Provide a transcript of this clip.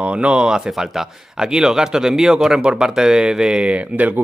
No hace falta. Aquí los gastos de envío corren por parte del.